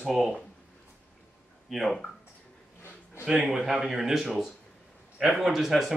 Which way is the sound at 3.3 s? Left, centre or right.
Centre.